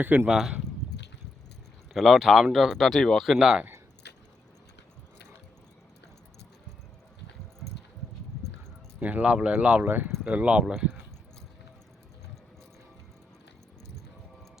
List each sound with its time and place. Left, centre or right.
0.3 s speech: centre
1.9 s speech: centre
3.3 s speech: centre
9.0 s speech: right
10.2 s speech: right